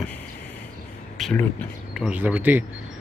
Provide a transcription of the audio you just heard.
Абсолютно. Тож завжди.